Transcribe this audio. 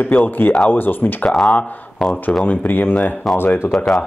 Čepielky AUS 8A, čo je veľmi príjemné, naozaj je to taká